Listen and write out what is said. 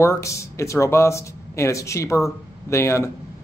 Works, it's robust, and it's cheaper than